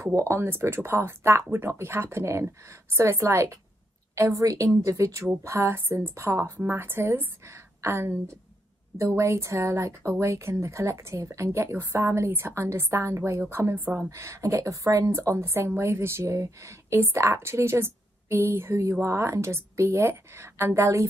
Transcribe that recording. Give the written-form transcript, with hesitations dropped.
Were on the spiritual path, that would not be happening. So it's like every individual person's path matters, and the way to like awaken the collective and get your family to understand where you're coming from and get your friends on the same wave as you is to actually just be who you are and just be it. And they'll